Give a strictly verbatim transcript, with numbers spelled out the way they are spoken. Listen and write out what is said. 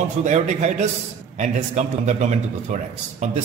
Through the aortic hiatus and has come to the abdomen to the thorax. On this